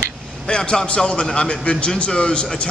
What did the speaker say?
Hey, I'm Tom Sullivan. I'm at Vingenzo's